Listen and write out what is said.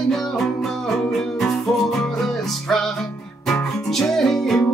No motive for this crime. Jenny.